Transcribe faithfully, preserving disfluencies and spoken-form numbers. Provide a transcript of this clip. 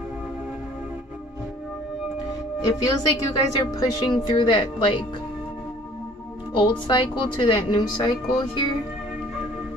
It feels like you guys are pushing through that like old cycle to that new cycle here.